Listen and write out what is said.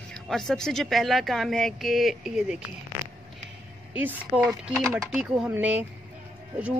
और सबसे जो पहला काम है कि ये देखें, इस पॉट की मिट्टी को हमने।